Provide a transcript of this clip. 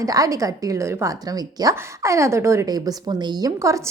അടി കട്ടിയുള്ള ഒരു പാത്രം വെക്കുക. അതിനകത്തോട്ട് 1 ടേബിൾ സ്പൂൺ നെയ്യും കുറച്ച്